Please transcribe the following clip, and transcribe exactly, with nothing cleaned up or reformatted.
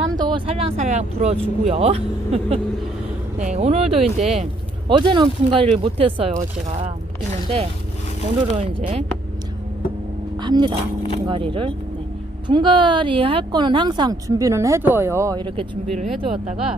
바람도 살랑살랑 불어주고요. 네, 오늘도 이제 어제는 분갈이를 못했어요. 어제가 못했는데 오늘은 이제 합니다. 분갈이를. 네. 분갈이 할 거는 항상 준비는 해두어요. 이렇게 준비를 해두었다가.